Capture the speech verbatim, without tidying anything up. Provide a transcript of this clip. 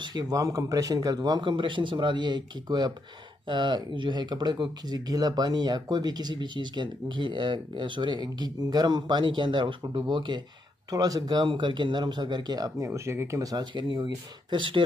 उसकी warm compression कर दो। वार्म कंप्रेशन से मुराद ये है कि कोई आप जो है कपड़े को किसी गीला पानी या कोई भी किसी भी चीज़ के सॉरी गर्म पानी के अंदर उसको डुबो के थोड़ा सा गर्म करके नरम सा करके आपने उस जगह की मसाज करनी होगी। फिर।